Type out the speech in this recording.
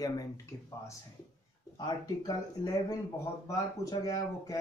Parliament के पास है। Article 11 बहुत बार पूछा गया है, वो।